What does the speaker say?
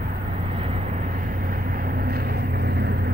(no speech)